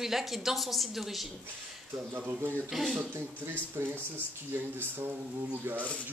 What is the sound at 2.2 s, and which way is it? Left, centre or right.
Speech, right.